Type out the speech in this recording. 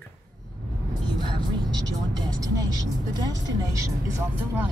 You have reached your destination. The destination is on the right.